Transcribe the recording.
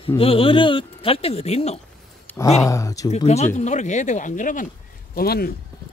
어느 갈 데가 어디 있노? 아, 지금 그만큼 노력해야 되고 안 그러면 그만.